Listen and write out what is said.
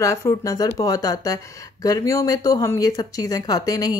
Dry fruit नज़र बहुत आता है। गर्मियों में तो हम ये सब चीज़ें खाते नहीं।